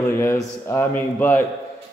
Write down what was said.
Really is. I mean, but